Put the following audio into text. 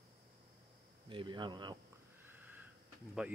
Maybe, I don't know. But